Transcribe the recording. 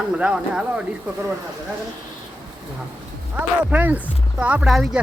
જવાની. હાલો, ડિસ્કો કરવાનો આપણે, બરાબર? હા, હાલો ફ્રેન્ડ્સ, તો આપણે આવી ગયા.